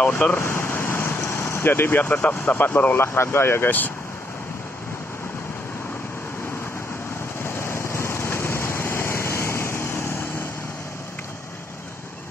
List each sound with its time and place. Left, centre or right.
0.0 s speech: left
3.0 s speech: left
7.4 s vehicle: left